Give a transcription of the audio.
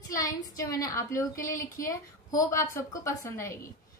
कुछ लाइंस जो मैंने आप लोगों के लिए लिखी है, होप आप सबको पसंद आएगी।